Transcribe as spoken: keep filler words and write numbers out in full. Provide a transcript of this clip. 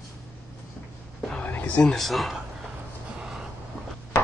Oh, that nigga's in there somewhere.